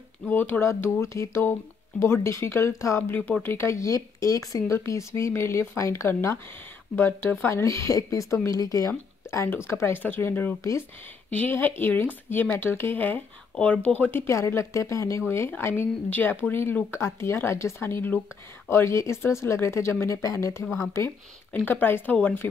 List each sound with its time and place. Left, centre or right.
0.3 s speech: left
0.6 s speech: left
3.1 s speech: left
3.4 s speech: left
4.7 s speech: left
10.0 s speech: left
14.2 s speech: left
21.6 s speech: left